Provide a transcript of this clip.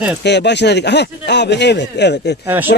He, başına dikkat. Ha, abi evet. Evet.